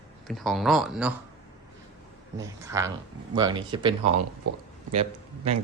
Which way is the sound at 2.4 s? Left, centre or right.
Centre.